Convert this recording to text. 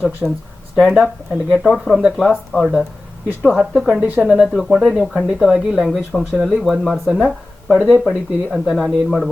Instructions, stand up and get out from the class order. ಇಷ್ಟು 10 ಕಂಡೀಷನನ್ನು ತಿಳ್ಕೊಂಡ್ರೆ ನೀವು ಖಂಡಿತವಾಗಿ ಲ್ಯಾಂಗ್ವೇಜ್ ಫಂಕ್ಷನಲ್ಲಿ 1 ಮಾರ್ಕ್ಸನ್ನು ಪಡೆದೇ ಪಡಿತೀರಿ ಅಂತ ನಾನು ಏನು ಮಾಡ್ಬೋದು.